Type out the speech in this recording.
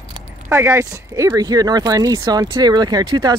Hi guys, Avery here at Northland Nissan. Today we're looking at our